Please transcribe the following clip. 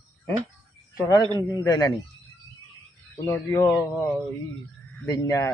হ্যাঁ? সরকারে কোনো দেয় না নি? কোনো দিও দেন না।